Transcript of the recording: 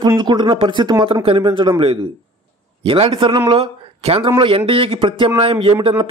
పుంజుకుంటున్న పరిస్థితి మాత్రం కనిపించడం లేదు. ఇలాంటి తరుణంలో కేంద్రంలో ఎన్డీఏకి ప్రత్యామ్నాయం ఏమిటన్న